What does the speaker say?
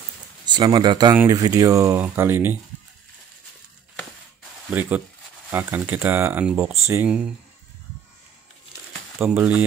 Selamat datang di video kali ini. Berikut akan kita unboxing pembelian.